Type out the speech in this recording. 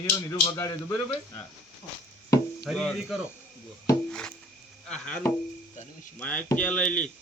Hero નીરો વગાડે તો બરોબર. હા. હરી હરી કરો. આ હારું માઇક ક્યાં લઈ લી?